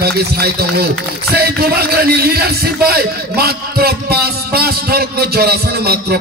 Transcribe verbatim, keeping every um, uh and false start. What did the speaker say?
Bagui sai tongo. সেই বুবাগ্রানি leadership by মাত্র পাঁচ মাস নরকনো জরাসানো মাত্র।